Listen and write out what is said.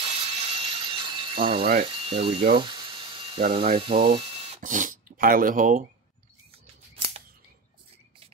All right, there we go. Got a nice hole, pilot hole.